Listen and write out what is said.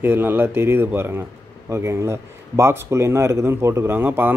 இது நல்லா தெரியுது பாருங்கள். ஓகேங்களா? பாக்ஸ்குள்ளே என்ன இருக்குதுன்னு போட்டுக்கிறாங்க.